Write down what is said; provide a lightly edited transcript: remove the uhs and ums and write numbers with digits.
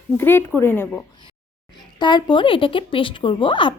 Great করে নেব। তারপর এটাকে পেস্ট করব।